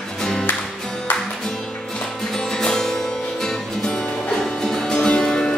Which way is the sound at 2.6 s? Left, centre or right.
Centre.